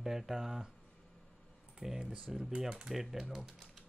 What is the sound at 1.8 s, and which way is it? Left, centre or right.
Speech, centre.